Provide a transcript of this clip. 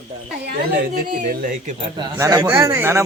ನನ್ನ.